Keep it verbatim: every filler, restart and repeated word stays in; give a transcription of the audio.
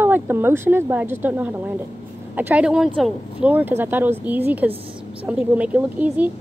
How like the motion is, but I just don't know how to land it. I tried it once on floor because I thought it was easy because some people make it look easy.